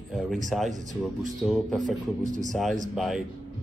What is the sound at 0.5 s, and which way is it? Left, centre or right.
Speech, centre.